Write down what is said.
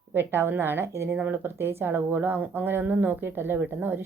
വെട്ടാവുന്നതാണ്. ഇതിന് നമ്മൾ പ്രത്യേകിച്ച് അളവുകളോ അങ്ങനെയൊന്നും നോക്കിയിട്ടല്ല വെട്ടുന്ന. ഒരു